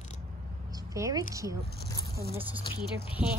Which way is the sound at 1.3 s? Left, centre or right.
Centre.